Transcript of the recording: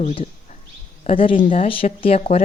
ಅದರಿಂದ ಶಕ್ತಿಯ ಕೊರತೆ.